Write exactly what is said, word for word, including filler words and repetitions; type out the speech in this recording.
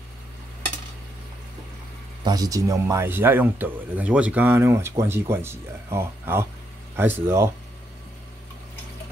但是尽量嘛是爱用倒的，但是我是感觉按呢嘛是惯势惯势啊，吼，好，开始哦。